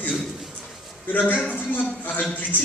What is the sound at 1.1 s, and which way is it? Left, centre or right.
A man's voice, left.